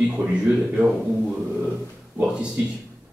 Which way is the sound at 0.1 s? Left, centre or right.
Centre.